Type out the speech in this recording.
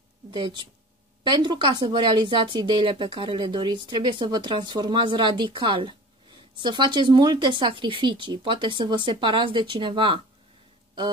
Deci, pentru ca să vă realizați ideile pe care le doriți, trebuie să vă transformați radical, să faceți multe sacrificii, poate să vă separați de cineva.